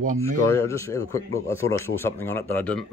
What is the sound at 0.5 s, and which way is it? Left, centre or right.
Speech, centre.